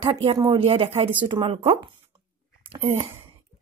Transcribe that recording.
অৰ্থাৎ ইয়াত মই উলিয়াই দেখাই দিছোঁ তোমালোকক।